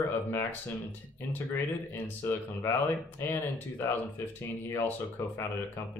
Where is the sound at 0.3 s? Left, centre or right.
Left.